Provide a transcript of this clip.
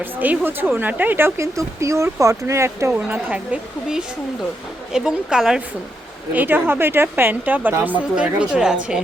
এই হচ্ছে ওড়নাটা, এটাও কিন্তু পিওর কটনের একটা ওড়না থাকবে, খুবই সুন্দর এবং কালারফুল। এটা হবে এটার প্যান্টটা বাটার সিল্কের ভিতরে আছে।